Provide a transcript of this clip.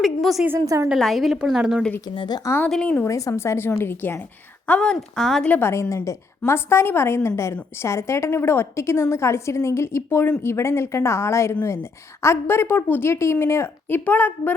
Big boss season 7-ന്റെ ലൈവിൽ ഇപ്പോൾ നടന്നുകൊണ്ടിരിക്കുന്നത് ആദിലയും നൂറയും സംസാരിച്ചുകൊണ്ടിരിക്കുകയാണ്. അവൻ ആദില പറയുന്നുണ്ട്, മസ്താനി പറയുന്നുണ്ടായിരുന്നു ശരത്തേട്ടൻ ഇവിടെ ഒറ്റയ്ക്ക് നിന്ന് കളിച്ചിരുന്നെങ്കിൽ ഇപ്പോഴും ഇവിടെ നിൽക്കേണ്ട ആളായിരുന്നു എന്ന്. അക്ബർ ഇപ്പോൾ പുതിയ ടീമിന് ഇപ്പോൾ അക്ബർ